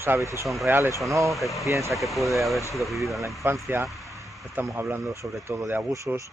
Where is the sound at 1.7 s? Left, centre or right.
Right.